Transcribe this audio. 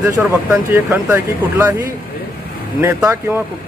सिद्धेश्वर भक्तांची एक खंत आहे की कुठलाही नेता किंवा.